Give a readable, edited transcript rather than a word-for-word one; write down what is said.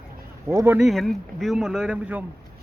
โอ้บนนี้เห็นวิวหมดเลยท่านผู้ชม